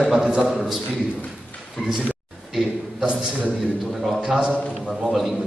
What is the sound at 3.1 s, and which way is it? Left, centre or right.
Speech, right.